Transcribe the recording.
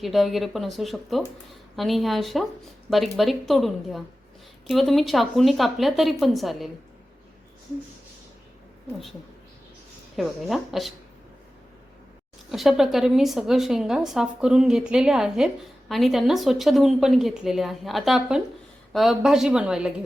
किडा वगैरे पण असू शकतो. आणि ह्या अशा बारीक बारीक तोडून घ्या किंवा तुम्ही चाकूने कापल्या तरी पण चालेल. अशा हे बघा, ह्या अशा अशा प्रकारे मी सगळं शेंगा साफ करून घेतलेल्या आहेत आणि त्यांना स्वच्छ धुवून पण घेतलेले आहे. आता आपण भाजी बनवायला घेऊ.